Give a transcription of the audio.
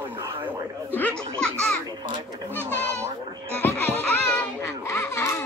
Highway, Interstate 35 between mile markers 71 and 72.